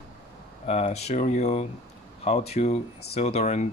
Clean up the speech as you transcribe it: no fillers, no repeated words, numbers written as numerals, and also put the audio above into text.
Show you how to soldering.